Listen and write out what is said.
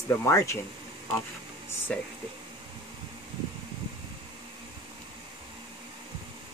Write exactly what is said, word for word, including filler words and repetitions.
The margin of safety.